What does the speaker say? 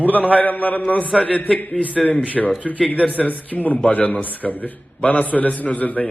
Buradan hayranlarımdan sadece tek bir istediğim bir şey var. Türkiye'ye giderseniz kim bunun bacağından sıkabilir? Bana söylesin, özelden.